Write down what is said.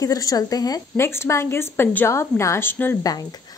की तरफ चलते हैं। Next bank is Punjab National Bank.